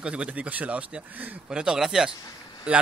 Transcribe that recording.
55 soy la hostia. Por cierto, gracias. La